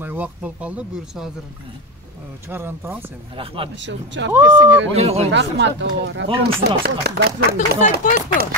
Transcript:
Убакыт болуп калды, буюрса, азыр чыгарган турабыз эми. Рахмат. Ошол чыгарып берсеңер эле. Рахмат, ооба. Колуңузду. Атыңызды айтып коесузбу?